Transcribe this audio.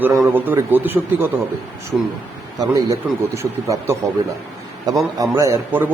সুতরাং আমরা বলতে পারি গতিশক্তি কত হবে? শূন্য। তার মানে ইলেকট্রন গতিশক্তি প্রাপ্ত হবে না। এবং আমরা এরপরে।